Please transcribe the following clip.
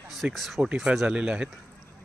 6:45 झालेले आहेत.